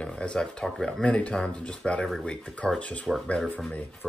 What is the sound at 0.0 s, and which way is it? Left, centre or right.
Speech, centre.